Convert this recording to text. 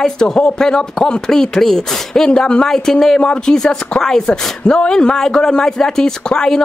Eyes to open up completely in the mighty name of Jesus Christ, knowing, my God Almighty, that he's crying.